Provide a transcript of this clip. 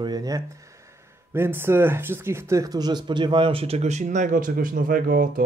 Więc wszystkich tych, którzy spodziewają się czegoś innego, czegoś nowego, to